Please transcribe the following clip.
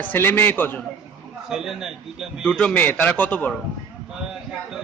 ছেলে মেয়ে কজন? ছেলে নাই, দুইটা মেয়ে। দুটো মেয়ে, তারা কত বড়? তারা একটা।